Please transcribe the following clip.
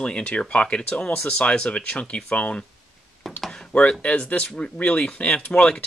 Into your pocket. It's almost the size of a chunky phone, whereas this really, it's more like a